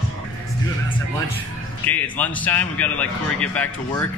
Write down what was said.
Let's do it, man. Let's have lunch. Okay, it's lunchtime. We've got to let Corey get back to work.